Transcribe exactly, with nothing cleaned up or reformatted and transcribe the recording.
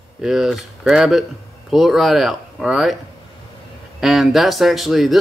Is grab it, pull it right out, all right? And that's actually, this.